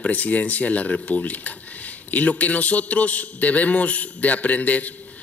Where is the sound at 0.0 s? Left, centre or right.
Left.